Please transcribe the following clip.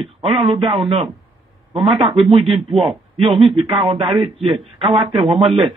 Ọlọ́run ló dáhùn náà. No matter pé Muyideen poor, ìyẹn omi ìpè ká underrate ẹ̀, ká wá tẹ̀ wọ́n mọ́lẹ̀.